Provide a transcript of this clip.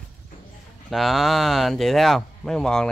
Đó, anh chị thấy không? Mấy con bò.